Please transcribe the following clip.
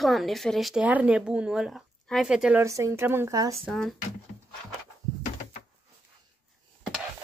Doamne ferește, iar nebunul ăla. Hai, fetelor, să intrăm în casă.